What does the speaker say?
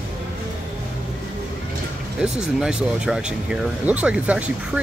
This is a nice little attraction here. It looks like it's actually